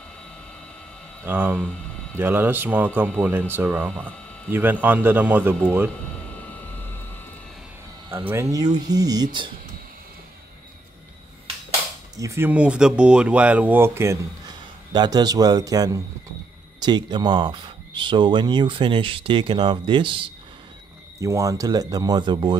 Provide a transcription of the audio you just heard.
There are a lot of small components around, even under the motherboard. And when you heat, if you move the board while working, that as well can take them off. So when you finish taking off this, you want to let the motherboard